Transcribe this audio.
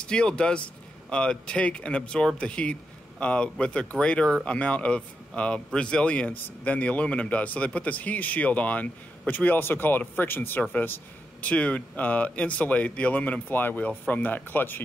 Steel does take and absorb the heat with a greater amount of resilience than the aluminum does. So they put this heat shield on, which we also call it a friction surface, to insulate the aluminum flywheel from that clutch heat.